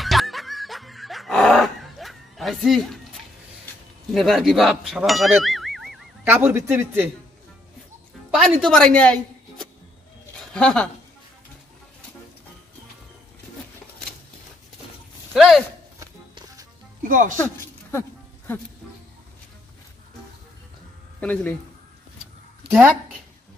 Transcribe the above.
আইছি, never give up, সাবাস আবেদ। কাপড় বিচ্ছে বিচ্ছে পানি তো বাড়াই নাই। রে কি কস? কেন ছিলি? দেখ।